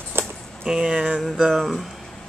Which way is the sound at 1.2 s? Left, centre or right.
Centre.